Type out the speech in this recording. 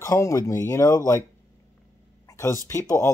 Home with me, you know, like, because people all